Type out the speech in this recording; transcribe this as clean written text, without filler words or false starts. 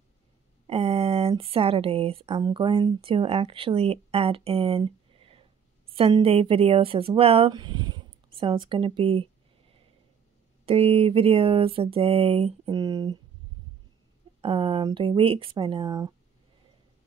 and Saturdays. I'm going to actually add in Sunday videos as well. So it's going to be 3 videos a day in 3 weeks by now.